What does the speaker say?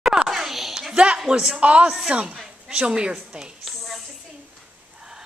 That was awesome. Show me your face. We'll have to see.